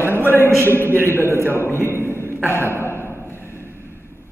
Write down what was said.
ولا يشرك بعبادة ربه أحدا.